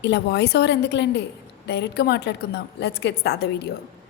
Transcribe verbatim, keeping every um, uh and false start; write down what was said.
ఇలా voice over ఎందుకులేండి, డైరెక్ట్గా మాట్లాడుకుందాం. Let's get start the video.